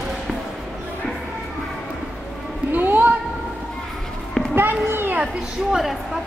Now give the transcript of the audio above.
Ну? Да нет, еще раз.